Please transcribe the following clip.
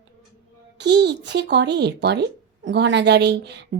কি ইচ্ছে করে এরপরে? ঘনাদার এই।